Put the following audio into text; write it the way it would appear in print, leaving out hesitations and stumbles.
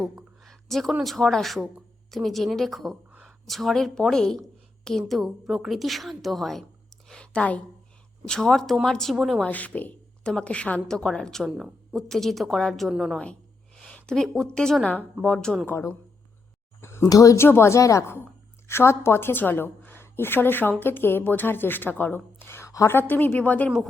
যে কোনো ঝড় আসুক, তুমি জেনে রেখো, ঝড়ের পরেই কিন্তু প্রকৃতি শান্ত হয়। তাই ঝড় তোমার জীবনেও আসবে, তোমাকে শান্ত করার জন্য, উত্তেজিত করার জন্য নয়। তুমি উত্তেজনা বর্জন করো, ধৈর্য বজায় রাখো, সৎ পথে চলো, ঈশ্বরের সংকেতকে বোঝার চেষ্টা করো। হঠাৎ তুমি বিপদের মুখ।